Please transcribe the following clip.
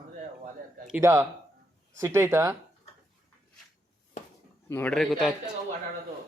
ಇದಾ ಸಿಟ್ಟೈತಾ ನೋಡ್ರಿ, ಗೊತ್ತಾಯ್ತು.